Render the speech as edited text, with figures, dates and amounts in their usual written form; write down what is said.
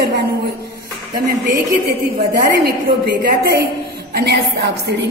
કરવાનું હોય. તમે બે કે તેથી વધારે મિત્રો ભેગા થઈ અને આ સાપસીડી.